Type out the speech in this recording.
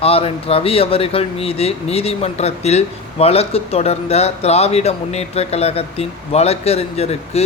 RN Ravi அவர்கள் மீது நீதிமன்றத்தில் வழக்கு தொடர்ந்த திராவிட முன்னேற்றக் கழகத்தின் வழக்கறிஞருக்கு.